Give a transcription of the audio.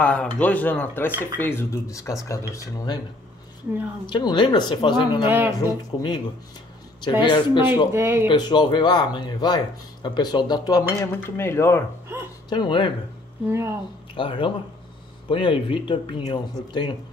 Há 2 anos atrás você fez o do descascador, você não lembra? Não. Você não lembra você fazendo junto comigo? Você vê o pessoal veio, ah, mãe, vai. O pessoal da tua mãe é muito melhor. Você não lembra? Não. Caramba. Põe aí, Vitor Pinhão. Eu tenho.